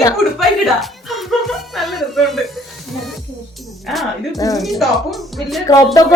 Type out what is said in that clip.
ഉടുപ്പായിട്ടിടാ, നല്ല രസമുണ്ട്. ആ, ഇത് ടോപ്പും വലിയ ക്രോപ്പ് ടോപ്പ്.